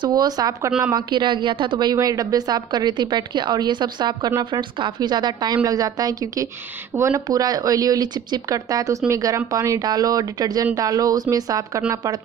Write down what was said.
वो साफ़ करना बाकी रह गया था, तो वही मैं डब्बे साफ़ कर रही थी बैठ के। और ये सब साफ़ करना फ्रेंड्स काफ़ी ज़्यादा टाइम लग जाता है, क्योंकि वो ना पूरा ऑयली ऑयली चिपचिप करता है, तो उसमें गर्म पानी डालो, डिटर्जेंट डालो, उसमें साफ़ करना पड़ता।